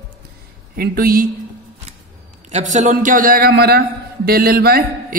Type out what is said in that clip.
Into E. Epsilon क्या हो जाएगा हमारा? Del L by.